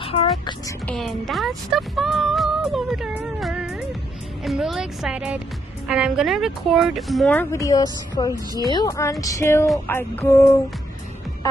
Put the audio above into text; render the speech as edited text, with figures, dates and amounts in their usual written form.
Parked, and that's the fall over there. I'm really excited, and I'm gonna record more videos for you until I go.